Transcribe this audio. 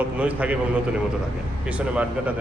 যত্নই থাকে এবং নতুনের মতো থাকে। পিছনে মাঠগাটা।